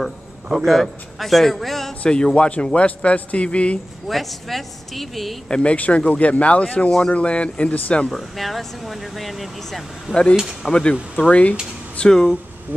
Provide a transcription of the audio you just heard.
Okay. I sure will. Say you're watching Westfest TV. Westfest TV. And make sure and go get Malice in Wonderland in December. Malice in Wonderland in December. Ready? I'm going to do 3, 2,